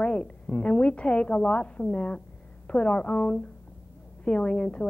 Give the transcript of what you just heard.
Great. And we take a lot from that, put our own feeling into